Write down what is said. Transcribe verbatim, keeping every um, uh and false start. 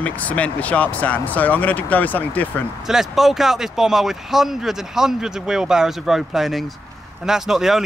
Mix cement with sharp sand, so I'm gonna go with something different. So let's bulk out this bomber with hundreds and hundreds of wheelbarrows of road planings, and that's not the only